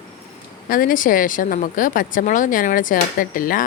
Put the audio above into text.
അതിന് ശേഷം നമുക്ക് പച്ചമുളക് ഞാനിവിടെ ചേർത്തിട്ടില്ല.